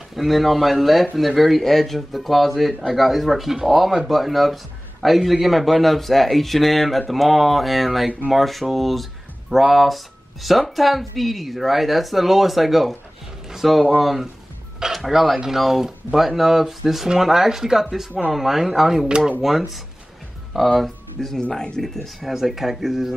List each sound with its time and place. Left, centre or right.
0.1 s speech: centre
19.0 s speech: right
19.4 s speech: centre
21.4 s speech: left
21.8 s speech: centre
22.3 s speech: centre